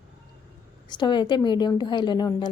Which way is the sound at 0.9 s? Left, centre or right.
Centre.